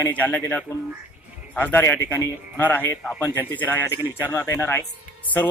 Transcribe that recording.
आणि जालना जिल्ह्यातून खासदार या ठिकाणी होणार आहेत. आपण जनतेची राय या ठिकाणी विचारण्यात येणार आहे सर्व.